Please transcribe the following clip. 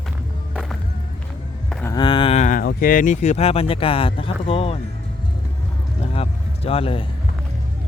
โอเค นี่คือภาพบรรยากาศนะครับทุกคน นะครับยอดเลย